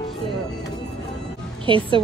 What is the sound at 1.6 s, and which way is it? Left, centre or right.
Speech, right.